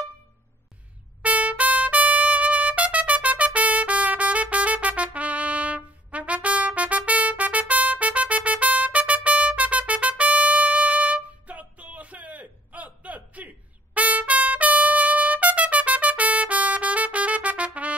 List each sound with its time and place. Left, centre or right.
1.2 s trumpet: right